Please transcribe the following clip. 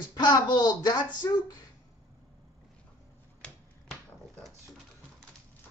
Pavel Datsyuk. Pavel Datsyuk.